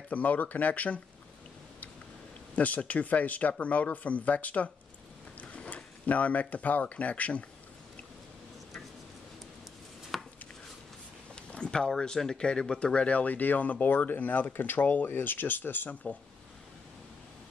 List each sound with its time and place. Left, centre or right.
0.1 s speech: left
2.5 s speech: left
6.0 s speech: left
10.1 s chopping: centre
11.3 s a sound: left
11.9 s speech: centre
12.7 s speech: left
15.0 s speech: left
15.9 s speech: left